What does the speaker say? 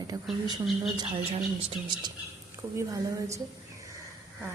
এটা খুবই সুন্দর, ঝাল ঝাল মিষ্টি মিষ্টি, খুবই ভালো হয়েছে।